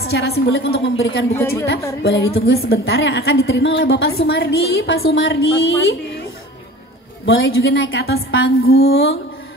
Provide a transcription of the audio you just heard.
Secara simbolik untuk memberikan buku cerita, boleh ditunggu sebentar yang akan diterima oleh Bapak Sumardi. Pak Sumardi, boleh juga naik ke atas panggung.